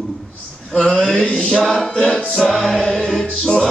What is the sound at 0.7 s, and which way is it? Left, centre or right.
Music, left.